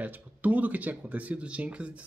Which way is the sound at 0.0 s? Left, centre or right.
Right.